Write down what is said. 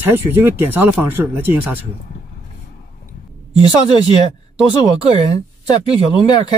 采取这个点刹的方式来进行刹车。以上这些都是我个人在冰雪路面开。